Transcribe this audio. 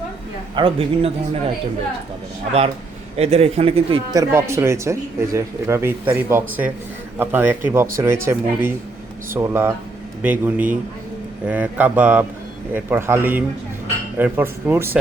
আরও বিভিন্ন ধরনের আইটেম রয়েছে তাদের। আবার এদের এখানে কিন্তু ইফতার বক্স রয়েছে। এই যে এভাবে ইফতারি বক্সে আপনার একটি বক্সে রয়েছে মুড়ি, ছোলা, বেগুনি, কাবাব, এরপর হালিম, এরপর ফ্রুটস।